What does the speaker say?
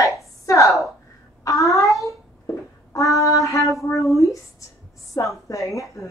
So I have released something.